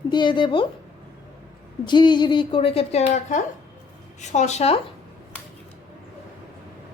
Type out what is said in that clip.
দিয়ে দেব ঝিরি ঝিরি করে কেটে রাখা শসা।